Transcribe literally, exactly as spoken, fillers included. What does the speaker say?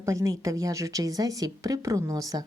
Запальний та в'яжучий засіб при проносах.